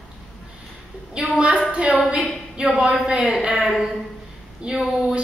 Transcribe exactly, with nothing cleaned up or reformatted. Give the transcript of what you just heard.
You must tell with your boyfriend and you.